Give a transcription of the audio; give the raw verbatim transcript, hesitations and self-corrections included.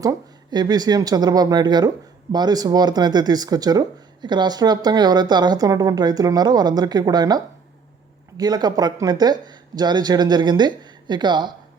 AP CM Chandrababu Naidu గారు భారీ శుభవార్తనైతే తీసుకొచ్చారు. ఇక రాష్ట్ర వ్యాప్తంగా ఎవరైతే అర్హత ఉన్నటువంటి రైతులు ఉన్నారో వారందరికీ కూడా ఆయన కీలక ప్రకటన అయితే జారీ చేయడం జరిగింది. ఇక.